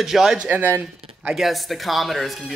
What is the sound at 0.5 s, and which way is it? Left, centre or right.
Speech, right.